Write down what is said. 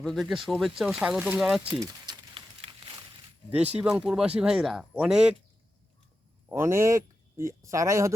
আপনাদেরকে শুভেচ্ছা ও স্বাগতম জানাচ্ছি। দেশি এবং প্রবাসী ভাইরা, অনেক অনেক চারাই হয়তো।